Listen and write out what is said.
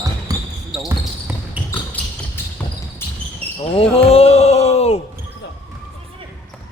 쓴다고? 오.